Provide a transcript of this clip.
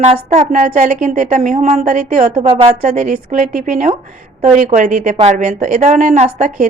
নাস্তা। আপনারা চাইলে কিন্তু এটা মেহমানদারিতে অথবা বাচ্চাদের স্কুলের টিফিনেও তৈরি করে দিতে পারবেন। তো এ ধরনের নাস্তা খেতে